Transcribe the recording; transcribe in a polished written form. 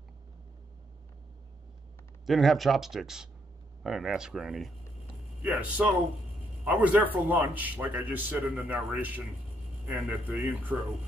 They didn't have chopsticks. I didn't ask for any. Yeah, so I was there for lunch, like I just said in the narration and at the intro.